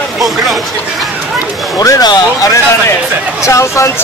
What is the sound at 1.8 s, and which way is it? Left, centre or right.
Speech, left.